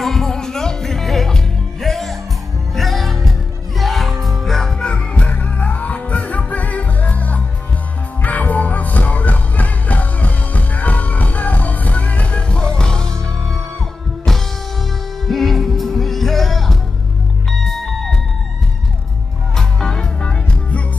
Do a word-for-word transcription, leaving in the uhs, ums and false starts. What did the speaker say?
Come on up here. Yeah, yeah, yeah. Let me make love to you, baby. I wanna show you things that you never, never seen before. Mm, yeah. Look.